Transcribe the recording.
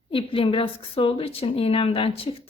İpliğim biraz kısa olduğu için iğnemden çıktı.